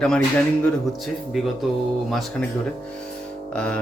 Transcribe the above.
আমার ইদানিং ধরে হচ্ছে, বিগত মাসখানেক ধরে।